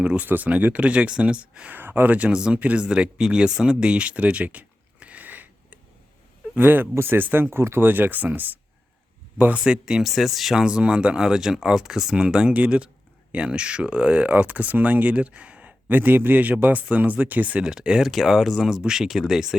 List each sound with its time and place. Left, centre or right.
0.0 s speech: right
1.7 s speech: right
2.1 s speech: right
7.9 s speech: right
9.6 s speech: centre
10.0 s speech: centre; by 17.6 s right
17.6 s speech: centre
18.1 s speech: centre